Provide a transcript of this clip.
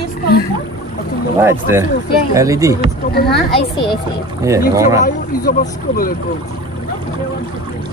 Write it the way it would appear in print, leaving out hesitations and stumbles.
Lights there. Yeah. LED. I see, I see. Yeah, all right. I zobacz szkodę.